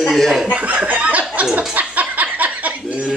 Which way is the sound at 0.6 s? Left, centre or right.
Right.